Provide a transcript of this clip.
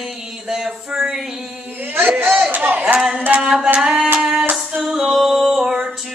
They're free. And I've asked the Lord to.